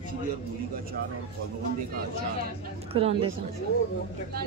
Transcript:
Chilli और मूली का अचार और करौंदे का अचार। करौंदे का।